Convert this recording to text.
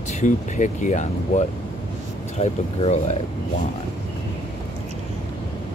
Too picky on what type of girl I want.